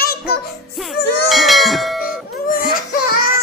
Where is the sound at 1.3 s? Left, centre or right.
Centre.